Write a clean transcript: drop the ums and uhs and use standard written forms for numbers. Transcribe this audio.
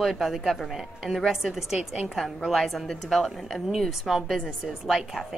By the government, and the rest of the state's income relies on the development of new small businesses like Cafe.